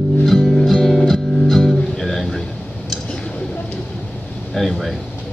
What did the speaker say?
Get angry. Anyway.